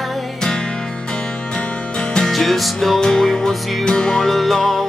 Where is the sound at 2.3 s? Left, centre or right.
Centre.